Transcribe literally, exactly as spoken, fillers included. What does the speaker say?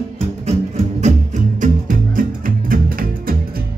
(no speech)